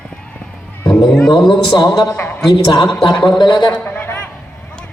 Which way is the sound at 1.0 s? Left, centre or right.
Centre.